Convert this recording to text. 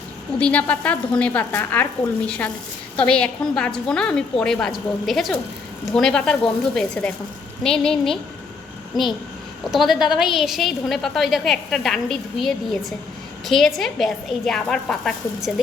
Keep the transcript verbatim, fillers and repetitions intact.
পুদিনা পাতা, ধনে পাতা আর কলমি শাক। তবে এখন বাজবো না, আমি পরে বাজবো। দেখেছো ধনে পাতার গন্ধ পেয়েছে, দেখো। নে নে নে নে। ও তোমাদের দাদাভাই এসেই ধনে পাতা ওই দেখো একটা ডান্ডি ধুয়ে দিয়েছে, খেয়েছে, ব্যাস। এই যে আবার পাতা খুঁজছে।